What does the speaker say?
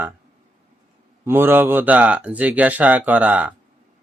মুরবোদা জিজ্ঞাসা করা।